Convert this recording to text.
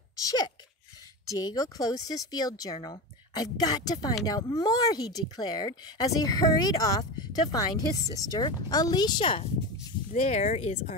chick. Diego closed his field journal. "I've got to find out more," he declared as he hurried off to find his sister, Alicia. There is our